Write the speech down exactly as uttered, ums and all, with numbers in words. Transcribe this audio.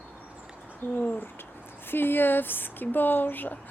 Kurczę. Fijewski, Boże.